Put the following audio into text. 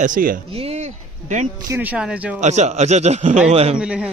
ऐसे ही है। ये डेंट के निशान है जो अच्छा। मिले हैं।